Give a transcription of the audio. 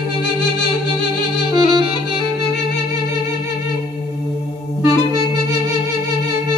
(no speech)